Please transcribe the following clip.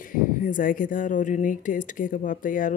ज़ायकेदार और unique test के कबाब तैयार।